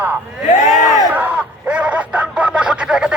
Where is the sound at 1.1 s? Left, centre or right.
Centre.